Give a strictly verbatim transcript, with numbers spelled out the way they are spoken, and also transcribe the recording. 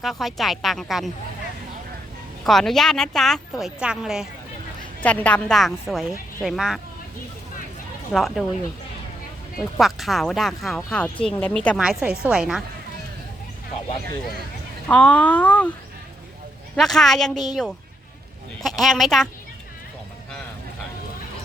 ก็ค่อยจ่ายตังค์กัน ขออนุญาตนะจ๊ะ สวยจังเลย จันดำด่างสวยสวยมาก เลาะดูอยู่อุ๊ยกวักขาวด่างขาวขาวจริงเลยมีแต่ไม้สวยๆนะ ขอบว่าคือ อ๋อ ราคายังดีอยู่ แพงไหมจ๊ะ สองพันห้าขายอยู่